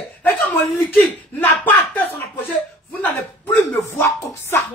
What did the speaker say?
Et que mon liquide n'a pas atteint son apogée, vous n'allez plus me voir comme ça.